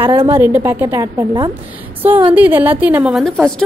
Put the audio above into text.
தாராளமாக 2 packet add பண்ணலாம். So வந்து இது எல்லாத்தையும் நம்ம வந்து ஃபஸ்ட்டு